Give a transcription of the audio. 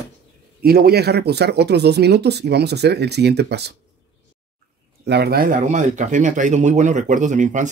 Y lo voy a dejar reposar otros 2 minutos y vamos a hacer el siguiente paso. La verdad, el aroma del café me ha traído muy buenos recuerdos de mi infancia.